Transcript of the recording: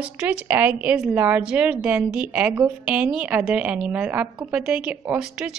Ostrich egg is larger than the egg of any other animal. आपको पता है कि ऑस्ट्रिच